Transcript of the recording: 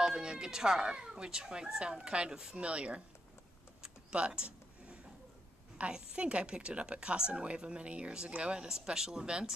Involving a guitar, which might sound kind of familiar, but I think I picked it up at Casanueva many years ago at a special event.